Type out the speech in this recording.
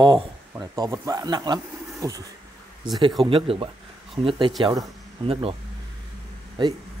Con này to vật vã, nặng lắm. Ôi, dê không nhấc được bạn, không nhấc tay chéo được, không nhấc nổi. Đấy.